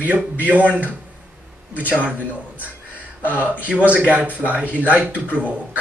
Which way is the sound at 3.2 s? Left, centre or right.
Right.